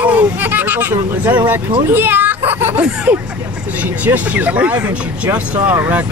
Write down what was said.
Is that a raccoon? Yeah. She's live and she just saw a raccoon.